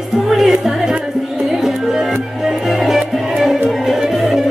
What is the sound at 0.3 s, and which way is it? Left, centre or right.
Music, centre.